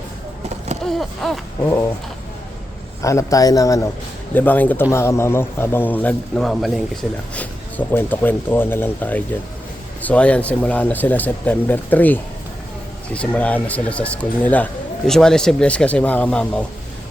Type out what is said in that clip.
Oo. Hanap tayo ng ano. Libangin ko ito, mga kamamaw, habang namamalengke sila. So kwento-kwento na lang tayo dyan. So ayan, simula na sila September 3. Sisimula na sila sa school nila. Usually si Bless kasi, mga kamamaw,